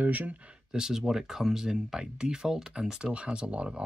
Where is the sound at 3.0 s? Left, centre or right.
Right.